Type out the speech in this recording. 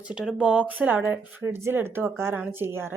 വെച്ചിട്ടൊരു ബോക്സിൽ അവിടെ ഫ്രിഡ്ജിലെടുത്ത് വെക്കാറാണ് ചെയ്യാറ്.